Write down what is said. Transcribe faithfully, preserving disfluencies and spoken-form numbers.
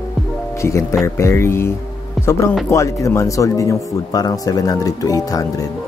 Chicken peri peri. Sobrang quality naman, solid din yung food, parang seven hundred to eight hundred.